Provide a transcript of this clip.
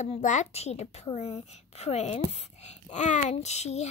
Black cheetah prints, and she